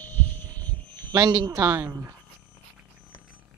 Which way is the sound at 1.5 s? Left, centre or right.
Right.